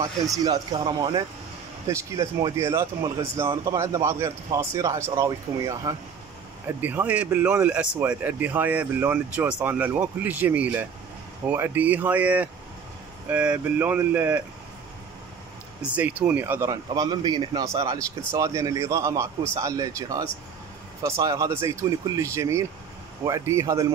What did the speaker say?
تنزيلات كهرمانه، تشكيله موديلات ام الغزلان. طبعا عندنا بعض غير تفاصيل راح اراويكم إياها. عندي هاي باللون الأسود، عندي هاي باللون الجوز، طبعا الألوان كلش جميلة. وعندي هاي باللون الزيتوني عذرا، طبعا ما مبين هنا صاير على شكل سواد لأن الإضاءة معكوسة على الجهاز، فصاير هذا زيتوني كلش جميل. وعندي هذا.